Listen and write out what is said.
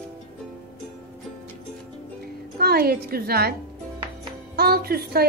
Gayet güzel. Alt üst.